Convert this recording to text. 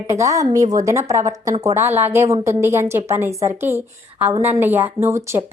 మీ వదిన ప్రవర్తన కూడా అలాగే ఉంటుంది అని చెప్పనేసరికి, అవునన్నయ్య నువ్వు.